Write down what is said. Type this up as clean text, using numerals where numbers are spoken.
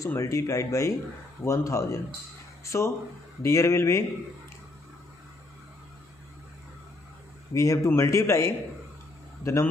Multiplied by 1000. So there will be, we have to multiply the number.